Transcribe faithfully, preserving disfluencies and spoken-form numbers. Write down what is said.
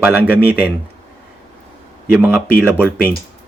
Palang gamitin yung mga peelable paint.